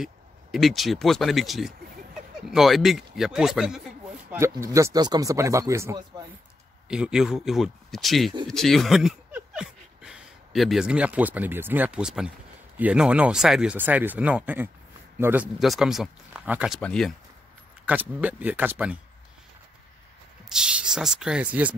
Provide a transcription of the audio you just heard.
A big tree. Post on the big tree. No, a big, yeah, post on it. Just come up on the back waist. He would. The tree would. Yeah, Baze, give me a post on the Baze. Give me a post on it. Yeah, no, sideways, sideways. No, No, just come some and catch pan, yeah. Catch, yeah, catch pan. Jesus Christ, yes.